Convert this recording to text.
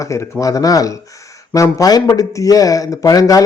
இருக்கும். அதனால் நாம் பயன்படுத்திய இந்த பழங்கால